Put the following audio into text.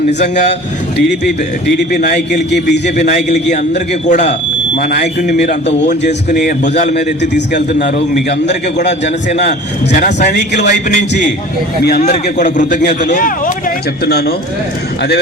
నిజంగా టీడీపీ నాయకులకి, బీజేపీ నాయకులకి అందరికీ కూడా మా నాయకుడిని మీరు అంత ఓన్ చేసుకుని భుజాల మీద ఎత్తి తీసుకెళ్తున్నారు. మీకు అందరికీ కూడా జనసేన జన సైనికుల వైపు నుంచి మీ అందరికీ కూడా కృతజ్ఞతలు చెప్తున్నాను. అదే.